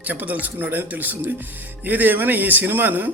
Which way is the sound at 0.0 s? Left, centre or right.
Right.